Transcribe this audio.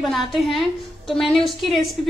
बनाते हैं, तो मैंने उसकी रेसिपी।